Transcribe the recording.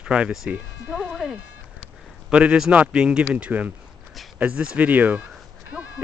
Privacy. Go away. But it is not being given to him, as this video